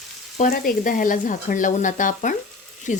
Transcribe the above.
परत एकदा ह्याला झाकण लावून आता आपण.